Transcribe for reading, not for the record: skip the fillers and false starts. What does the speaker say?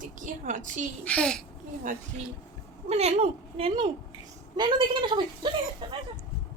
কি হাসি, কি হাসি! মানে nano nano nano দেখে কেন সবাই চলে।